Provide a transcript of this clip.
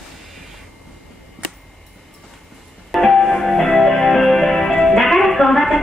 長らくお待た